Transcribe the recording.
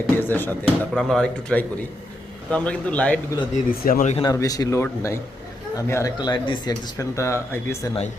IPS এর সাথে। তারপর আমরা আরেকটু ট্রাই করি। তো আমরা কিন্তু লাইটগুলো দিয়ে দিচ্ছি, আমার এখানে আর বেশি লোড নাই। আমি আরেকটা লাইট দিচ্ছি, এক্সস্ট ফ্যানটা আইপিএস এ নাই।